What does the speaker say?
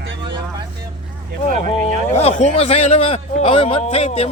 โอ้โห เอาคุ้มมาใส่เลยมาเอาไปหมดใส่เต็ม